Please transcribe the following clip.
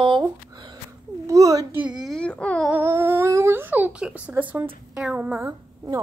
Oh, buddy. Oh, you were so cute. So this one's Alma. No,